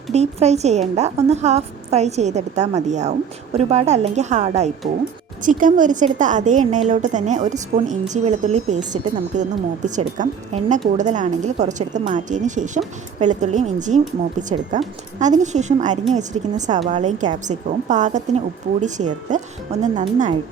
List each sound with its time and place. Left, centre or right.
0.1 s a woman's voice: right